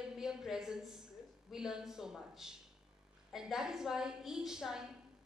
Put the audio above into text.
Mere presence, we learn so much. And that is why each time